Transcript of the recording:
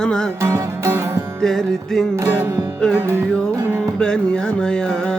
Derdinden ölüyorum ben yana yana.